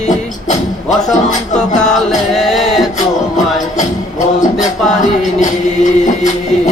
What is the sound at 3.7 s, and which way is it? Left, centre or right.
Music, left.